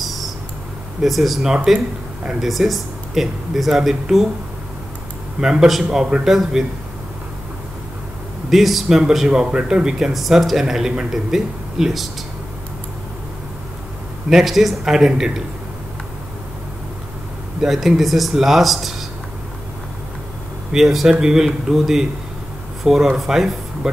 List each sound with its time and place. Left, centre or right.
1.0 s speech: centre
1.5 s speech: centre
2.4 s speech: centre
5.4 s speech: centre
8.5 s speech: centre
10.1 s speech: centre
14.3 s speech: centre
17.6 s speech: centre
20.7 s speech: centre